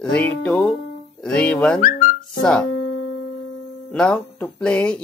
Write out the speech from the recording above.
Re 2, Re 1, Sa. Now to play,